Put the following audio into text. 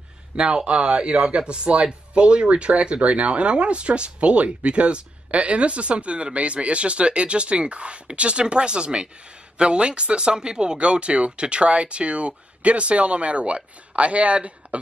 Now, you know, I've got the slide fully retracted right now, and I want to stress fully because, and this is something that amazed me, it just impresses me. The links that some people will go to to try to get a sale no matter what. I had